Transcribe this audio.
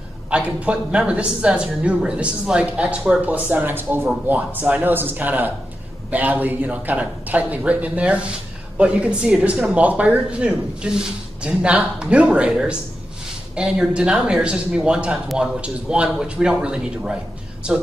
I can put, remember, this is as your numerator. This is like x squared plus 7x over 1. So I know this is kind of badly, kind of tightly written in there. But you can see you're just going to multiply your numerators, and your denominator is just going to be 1 times 1, which is 1, which we don't really need to write. So